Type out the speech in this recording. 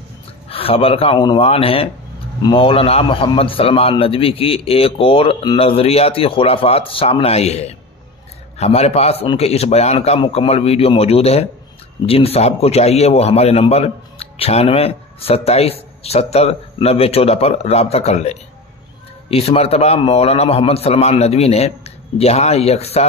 खबर का उन्वान है, मौलाना मोहम्मद सलमान नदवी की एक और नज़रियाती खुराफात सामने आई है। हमारे पास उनके इस बयान का मुकम्मल वीडियो मौजूद है। जिन साहब को चाहिए वो हमारे नंबर 9627709014 पर राब्ता कर ले। इस मरतबा मौलाना मोहम्मद सलमान नदवी ने जहां यकसा।